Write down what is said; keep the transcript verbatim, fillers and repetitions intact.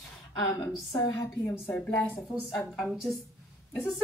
Um, I'm so happy, I'm so blessed. I feel, I'm, I'm just, this is so